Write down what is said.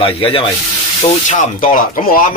而家因為都差唔多啦，咁我啱。